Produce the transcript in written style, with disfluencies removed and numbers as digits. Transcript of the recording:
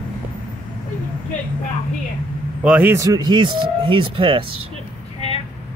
Well, he's pissed.